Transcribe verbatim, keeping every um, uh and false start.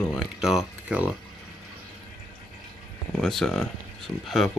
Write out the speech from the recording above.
Like dark color. What's uh, some purple.